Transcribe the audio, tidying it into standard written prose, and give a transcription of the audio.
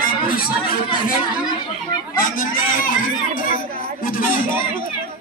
Anandgaon Udgaon.